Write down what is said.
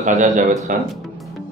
Khaja Javed Khan.